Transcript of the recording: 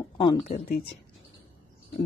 On कर दीजिए।